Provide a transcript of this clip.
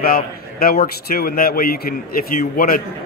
Valve, that works too, and that way you can, if you want to